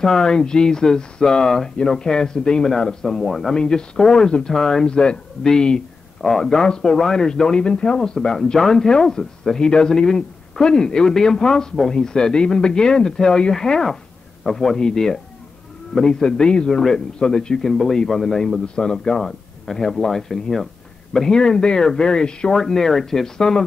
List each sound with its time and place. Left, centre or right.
0.0 s speech: centre